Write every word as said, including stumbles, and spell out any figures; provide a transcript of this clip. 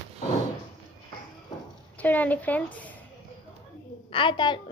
చూడండి ఫ్రెండ్స్. ఆ.